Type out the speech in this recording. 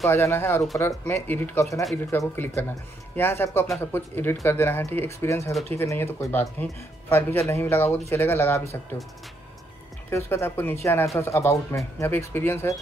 आ जाना है और ऊपर में एडिट का ऑप्शन है, एडिट पे आपको क्लिक करना है। यहाँ से आपको अपना सब कुछ एडिट कर देना है, ठीक है। एक्सपीरियंस है तो ठीक है, नहीं है तो कोई बात नहीं, प्रोफाइल पिक्चर नहीं भी लगा हो तो चलेगा, लगा भी सकते हो। फिर उसके बाद आपको नीचे आना है थोड़ा सा अबाउट में, यहाँ पे एक्सपीरियंस है।